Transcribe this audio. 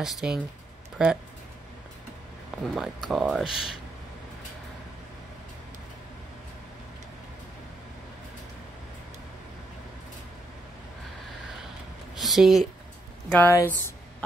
Testing. Oh my gosh. See, guys,